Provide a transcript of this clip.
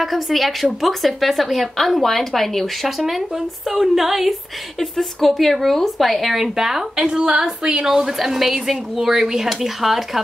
Now comes to the actual book. So first up we have Unwind by Neil Shutterman. One's so nice. It's The Scorpio Rules by Erin Bow. And lastly, in all of its amazing glory, we have the hardcover